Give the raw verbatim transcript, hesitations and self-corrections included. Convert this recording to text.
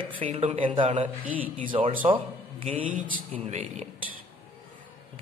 ഫീൽഡും എന്താണ്? E is also gauge invariant.